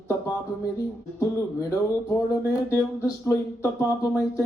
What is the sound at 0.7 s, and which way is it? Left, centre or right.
Speech, left.